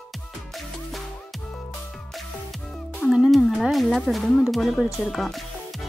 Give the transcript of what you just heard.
അങ്ങനെ നിങ്ങൾ എല്ലാ ബ്രെഡും ഇതുപോലെ പൊരിച്ചെടുക്കുക.